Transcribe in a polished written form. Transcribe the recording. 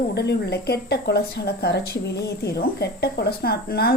உடலில் உள்ள கெட்ட கொலஸ்ட்ராலை கரைச்சி வெளியேற்றிடும். கெட்ட கொலஸ்ட்ரால்னால்.